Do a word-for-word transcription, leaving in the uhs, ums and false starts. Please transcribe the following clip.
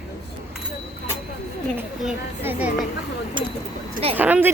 네, 예, 네, 네, 네. 네. 사람들이.